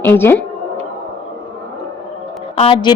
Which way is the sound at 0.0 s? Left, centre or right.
Centre.